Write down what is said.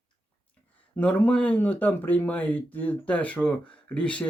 Нормально там приймають те, що рішили.